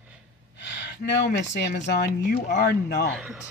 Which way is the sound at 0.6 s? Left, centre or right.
Left.